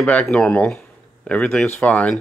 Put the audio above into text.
Back normal. Everything is fine.